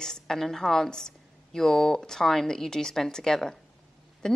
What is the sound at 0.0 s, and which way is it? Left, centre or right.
A woman's voice, centre.